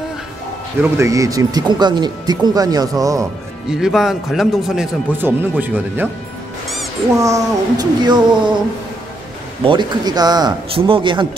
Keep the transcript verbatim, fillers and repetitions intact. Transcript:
여러분들, 여기 지금 뒷공간이, 뒷공간이어서 일반 관람 동선에서는 볼 수 없는 곳이거든요. 와, 엄청 귀여워. 머리 크기가 주먹이 한